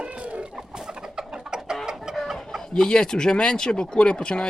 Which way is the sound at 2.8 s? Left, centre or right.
Left.